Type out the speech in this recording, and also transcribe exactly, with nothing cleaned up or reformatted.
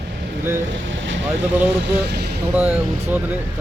ഇതിൽ ആദ്യത്തെ വിളവെടുപ്പ് നമ്മുടെ ഉത്സവത്തിന്.